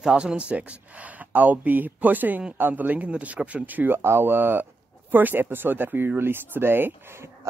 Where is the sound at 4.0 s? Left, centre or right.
Right.